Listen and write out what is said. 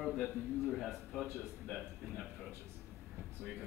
That the user has purchased that in-app purchase. So you can